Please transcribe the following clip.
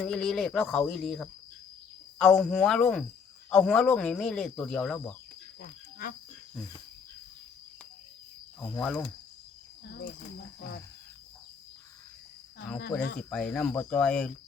อีหลีเลขแล้วเขาอีหลีครับ เอาหัวลง เอาหัวลงนี่มีเลขตัวเดียวแล้วบอก จ้ะเอา เอาหัวลง เอาผู้ใดสิไปน้ำบ่จอย